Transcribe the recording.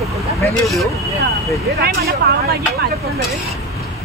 Menu देऊ? नाही, मला पावभाजी पार्सल.